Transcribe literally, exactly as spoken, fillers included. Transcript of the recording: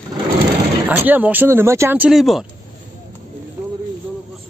Aka, mashinada nima kamchilik bor?